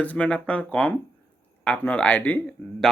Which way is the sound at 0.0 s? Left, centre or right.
Left.